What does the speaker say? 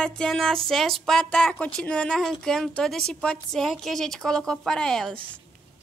Tendo acesso para estar continuando arrancando todo esse pó de serra que a gente colocou para elas.